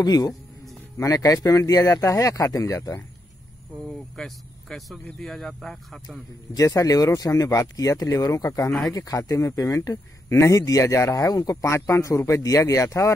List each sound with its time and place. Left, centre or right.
0.0 s speech: left
0.9 s speech: left
3.8 s speech: centre
6.5 s speech: left